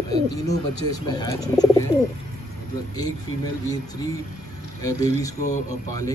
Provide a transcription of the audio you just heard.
तीनों बच्चे इसमें हैच हो चुके हैं, मतलब एक फीमेल ये 3 बेबीज़ को पाले।